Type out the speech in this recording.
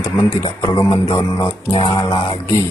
Teman-teman tidak perlu mendownloadnya lagi.